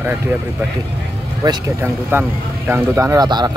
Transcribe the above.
Ready pribadi. Wes kayak dangdutan. Dangdutane ora tak.